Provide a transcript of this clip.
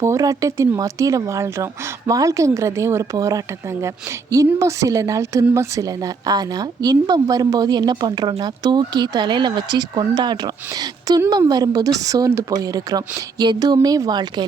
போராட்டத்தின் மத்தியில் வாழ்கிறோம். வாழ்க்கைங்கிறதே ஒரு போராட்டம் தாங்க. இன்பம் சில நாள், துன்பம் சில நாள். ஆனால் இன்பம் வரும்போது என்ன பண்ணுறோன்னா தூக்கி தலையில் வச்சு கொண்டாடுறோம். துன்பம் வரும்போது சோர்ந்து போயிருக்கிறோம். எதுவுமே வாழ்க்கையில்.